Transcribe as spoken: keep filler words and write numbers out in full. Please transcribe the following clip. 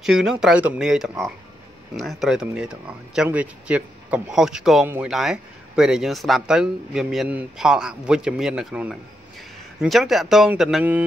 ឈឺហ្នឹងត្រូវទំនាយទាំងអស់ណា ត្រូវទំនាយទាំងអស់។ អញ្ចឹងវាជាកំហុសឆ្គងមួយដែរ ពេលដែលយើងស្ដាប់ទៅវាមានផលអវិជ្ជមាននៅក្នុងហ្នឹង។ អញ្ចឹងតកតងទៅនឹង